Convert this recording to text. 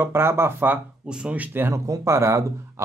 Para abafar o som externo comparado